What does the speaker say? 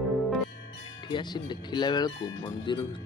ଏଠି ଆସି ଦେଖିଲା ବେଳକୁ ମନ୍ଦିର।